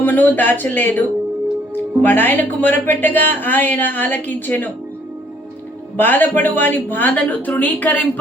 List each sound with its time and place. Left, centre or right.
0.0 s speech: left
6.0 s speech: left